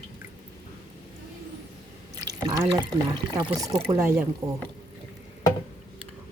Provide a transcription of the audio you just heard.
Maalat na. Tapos kukulayan ko.